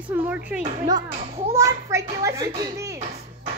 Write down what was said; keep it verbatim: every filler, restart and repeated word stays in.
Some more trains right No, now. Hold on, Frankie. Let's do these.